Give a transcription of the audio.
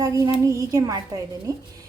ಹಾಗಾಗಿ ನಾನು ಹೀಗೆ ಮಾಡ್ತಾಯಿದ್ದೀನಿ.